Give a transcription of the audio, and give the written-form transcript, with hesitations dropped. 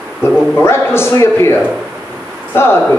That will miraculously appear. Ah, good.